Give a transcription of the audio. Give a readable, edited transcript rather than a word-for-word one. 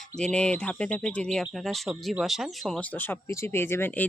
জেনে ধাপে ধাপে যদি আপনারা সবজি বসান, সমস্ত সব কিছুই পেয়ে যাবেন। এই।